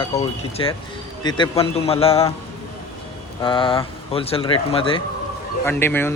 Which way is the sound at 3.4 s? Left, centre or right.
Centre.